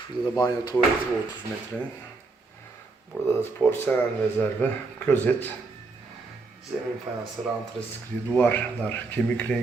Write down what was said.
Şurada da banyo tuvaleti var 30 metrenin. Burada da porselen rezerve, klozet, zemin fayansları, antrasit gri, duvarlar kemik rengi.